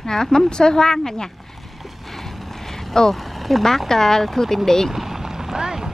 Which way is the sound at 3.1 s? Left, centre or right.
Centre.